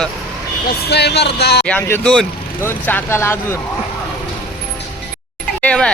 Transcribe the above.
कसं आहे मर्दा? हे आमचे दोन दोन चाकाला अजून. ए बाय.